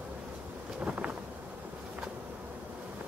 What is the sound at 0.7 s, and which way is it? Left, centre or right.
Vehicle, centre.